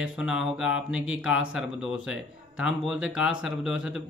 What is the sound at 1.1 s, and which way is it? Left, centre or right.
Speech, centre.